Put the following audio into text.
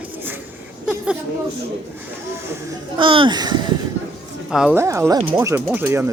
Але, може, я не.